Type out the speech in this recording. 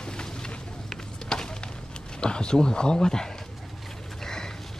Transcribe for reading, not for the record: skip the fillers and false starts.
Xuống hơi khó quá ta.